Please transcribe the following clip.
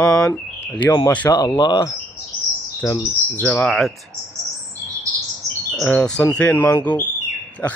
اليوم ما شاء الله تم زراعة صنفين مانجو.